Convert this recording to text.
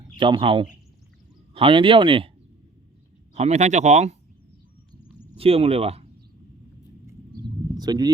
จอมเห่า เห่าอย่างเดียวนี่ เห่าไม่ทั้งเจ้าของ เชื่อมึงเลยว่ะ ส่วนยู